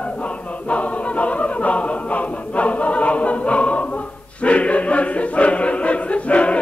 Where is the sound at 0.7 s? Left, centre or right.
Left.